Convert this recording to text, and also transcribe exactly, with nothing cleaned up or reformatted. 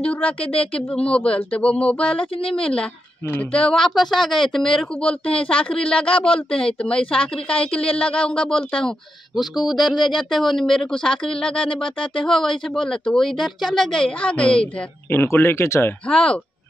जुर्रा के दे के मोबाइल, तो वो मोबाइल नहीं मिला। तो वापस आ गए। तो मेरे को बोलते हैं साकरी लगा बोलते हैं, तो मैं साकरी काहे के लिए लगाऊंगा बोलता हूँ, उसको उधर ले जाते हो मेरे को साकरी लगाने बताते हो, वैसे बोला। तो वो इधर चले गए, आ गए इधर। इनको लेके चाहे? हाँ।